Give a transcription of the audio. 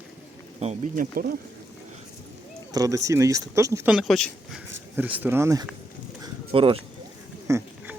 А обідня пора. Традиційно їсти теж ніхто не хоче. Ресторани порожні.